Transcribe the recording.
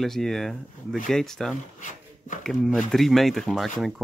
Zie je de gate staan. Ik heb hem met 3 meter gemaakt en ik